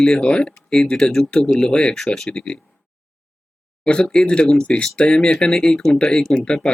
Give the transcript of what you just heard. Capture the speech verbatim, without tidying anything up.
হয়, এই দুইটা যুক্ত করলে হয় একশো আশি ডিগ্রি, অর্থাৎ এই দুইটা কোণ ফিক্সড। তাই আমি এখানে এই কোণটা এই কোণটা।